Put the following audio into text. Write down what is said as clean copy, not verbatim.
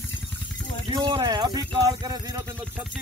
Pure है। अभी call करें 0336।